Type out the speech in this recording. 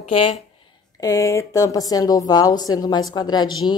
Qualquer tampa sendo oval, sendo mais quadradinha.